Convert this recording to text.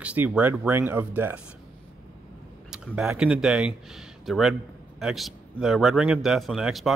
Red Ring of Death. Back in the day, the Red Ring of Death on the Xbox.